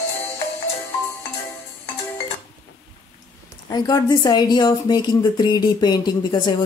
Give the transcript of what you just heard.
I got this idea of making the 3D painting because I